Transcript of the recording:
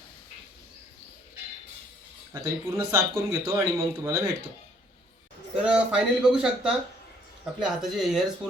आता मी पूर्ण साफ करून घेतो आणि मग तुम्हाला भेटतो. तर फायनली बघू शकता, आपल्या हाताचे हेअर्स.